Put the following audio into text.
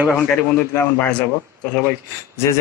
এখন গাড়ি বন্ধ দিলে এখন বাইরে যাবো। তো সবাই যে।